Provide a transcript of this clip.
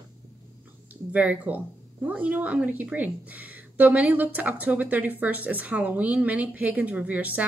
Very cool. Well, you know what? I'm going to keep reading. Though many look to October 31st as Halloween, many pagans revere